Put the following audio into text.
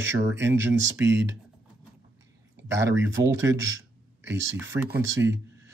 Engine speed, battery voltage, AC frequency.